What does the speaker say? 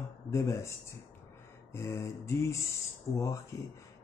The best. This work.